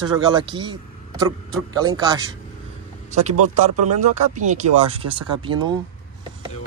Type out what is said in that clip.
Jogar ela aqui, truc, truc, ela encaixa. Só que botaram pelo menos uma capinha aqui, eu acho que essa capinha não.